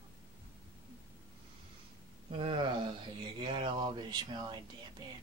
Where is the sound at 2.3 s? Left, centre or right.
Right.